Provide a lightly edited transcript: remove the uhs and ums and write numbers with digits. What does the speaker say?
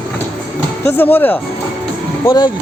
Kızım oraya. Oraya git.